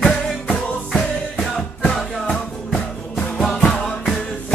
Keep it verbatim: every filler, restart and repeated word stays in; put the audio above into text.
Tengo sella playa.